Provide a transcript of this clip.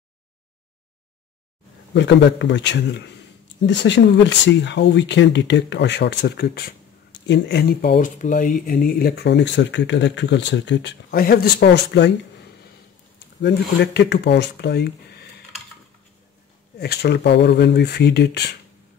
Welcome back to my channel. In this session we will see how we can detect a short circuit in any power supply, any electronic circuit, electrical circuit. I have this power supply. When we connect it to power supply, external power, when we feed it,